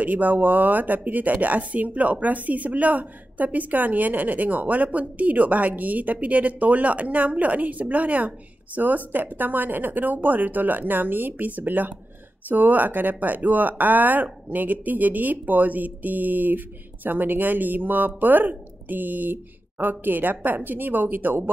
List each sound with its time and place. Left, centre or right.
0.0 s speech: right